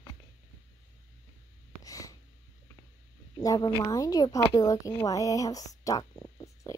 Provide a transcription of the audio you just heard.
Never mind, you're probably looking why I have stockings.